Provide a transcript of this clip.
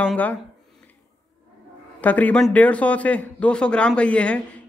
तकरीबन 150 से 200 ग्राम का ये है।